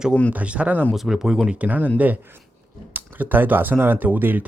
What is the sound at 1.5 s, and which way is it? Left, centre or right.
Speech, right.